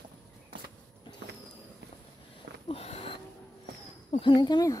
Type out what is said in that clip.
ওখানে কি আমি?